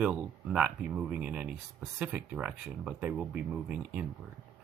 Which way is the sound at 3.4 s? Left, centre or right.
Centre.